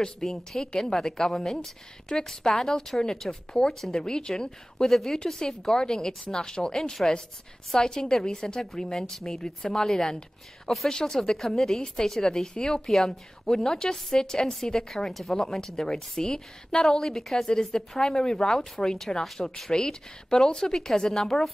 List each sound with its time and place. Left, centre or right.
0.2 s a woman's voice: centre
4.8 s a woman's voice: centre
17.0 s a woman's voice: centre
19.2 s a woman's voice: centre